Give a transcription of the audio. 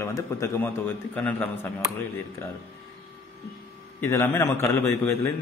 வந்து புத்தகமாக தொகுத்து கண்ணன் ராமசாமி அவர்கள் எழுதியிருக்கிறார். இதெல்லாமே நம்ம கடல் பதிப்பகத்திலிருந்து.